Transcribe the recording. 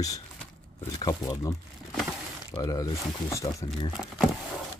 There's a couple of them, but there's some cool stuff in here.